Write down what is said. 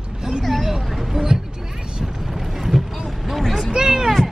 How would we know? Well, why would you ask? Oh, no reason. Right there.